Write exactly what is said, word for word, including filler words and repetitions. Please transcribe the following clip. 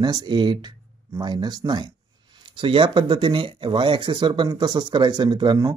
Eight minus nine. So या पद्धतीने Y ॲक्सेसवर पण तसंच करायचं मित्रांनो.